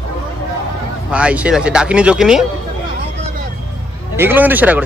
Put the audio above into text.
ভাই সেই লাগছে, ডাকিনি জকিনি এগুলো কিন্তু সেরা করে।